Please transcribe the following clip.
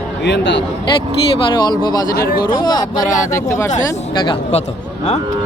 একেবারে অল্প বাজেটের গরু আপনারা দেখতে পাচ্ছেন। কাকা কত? হ্যাঁ?